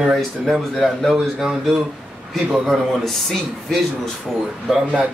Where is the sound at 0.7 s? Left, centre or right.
Centre.